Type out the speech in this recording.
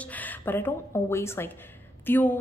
But I don't always like feel